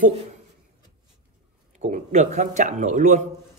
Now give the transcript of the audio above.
Phụng cũng được khắc chạm nổi luôn.